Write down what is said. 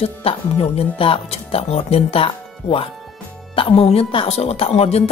Chất tạo màu nhân tạo, chất tạo ngọt nhân tạo. Wow, tạo màu nhân tạo sao có tạo ngọt nhân tạo?